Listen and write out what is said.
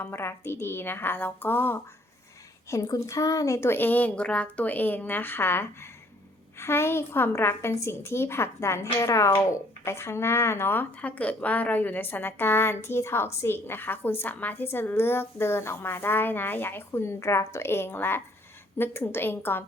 ามรักดีๆนะคะ แล้วก็ เห็นคุณค่าในตัวเองรักตัวเองนะคะ ให้ความรักเป็นสิ่งที่ผลักดันให้เราไปข้างหน้าเนาะ ถ้าเกิดว่าเราอยู่ในสถานการณ์ที่toxic นะคะ คุณสามารถที่จะเลือกเดินออกมาได้นะ อยากให้คุณรักตัวเองและ นึกถึงตัวเองก่อน